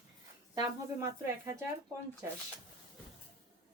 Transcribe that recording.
দাম হবে মাত্র 1050।